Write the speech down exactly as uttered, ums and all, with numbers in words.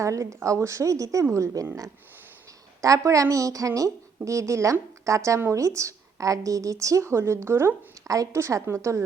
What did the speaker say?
তাহলে অবশ্যই দিতে ভুলবেন না। তারপর আমি এখানে দিয়ে দিলাম কাঁচামরিচ আর দিয়ে দিচ্ছি হলুদ গুঁড়ো আর একটু স্বাদ মতো।